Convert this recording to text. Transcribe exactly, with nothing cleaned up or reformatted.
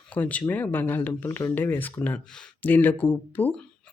కొంచెమే బంగాళదుంపలు రెండే వేసుకున్నాను. దీనిలోకి ఉప్పు.